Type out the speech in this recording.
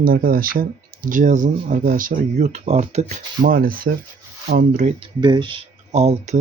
Arkadaşlar, cihazın arkadaşlar YouTube artık maalesef Android 5, 6.